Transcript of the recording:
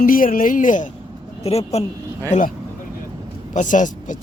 Dear લઈ લે 53 પેલા 50.